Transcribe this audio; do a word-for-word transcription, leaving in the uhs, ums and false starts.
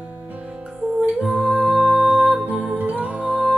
כולם.